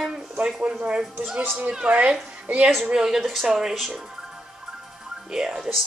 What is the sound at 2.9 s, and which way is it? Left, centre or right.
Speech, centre.